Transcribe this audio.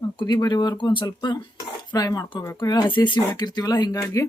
ಕುದಿ ಬರೋವರೆಗೂ ಒಂದು ಸ್ವಲ್ಪ ಫ್ರೈ ಮಾಡ್ಕೋಬೇಕು. ಎಲ್ಲ ಹಸಿ ಹಸಿ ಹಾಕಿರ್ತೀವಲ್ಲ, ಹಿಂಗಾಗಿ.